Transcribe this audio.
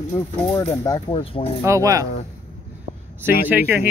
Move forward and backwards when Oh, wow. So you take your